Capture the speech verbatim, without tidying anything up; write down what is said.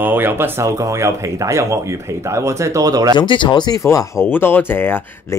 又不鏽鋼，又皮帶，又鱷魚皮帶，哇！真係多到咧。總之，楚師傅啊，好多謝啊！你。